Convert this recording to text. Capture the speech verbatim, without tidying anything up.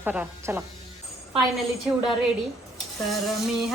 फराळ. चला, फायनली चिवडा रेडी. तर मी.